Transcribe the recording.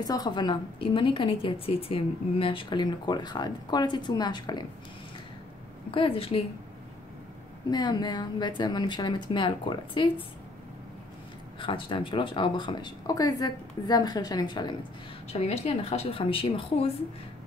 לצורך הבנה, אם אני קניתי עציצים ב-100 שקלים לכל אחד, כל עציץ הוא 100 שקלים. אוקיי, אז יש לי 100, 100, בעצם אני משלמת 100 על כל עציץ. 1, 2, 3, 4, 5. אוקיי, זה המחיר שאני משלמת. עכשיו, אם יש לי הנחה של 50%,